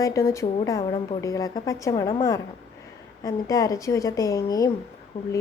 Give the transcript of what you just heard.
നന്നായിട്ടൊന്ന് ചൂടാവണം, പൊടികളൊക്കെ പച്ചമണം മാറണം. എന്നിട്ട് അരച്ച് വെച്ച തേങ്ങയും ഉള്ളി.